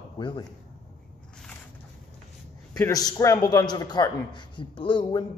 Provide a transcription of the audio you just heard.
Willie. Peter scrambled onto the carton. He blew and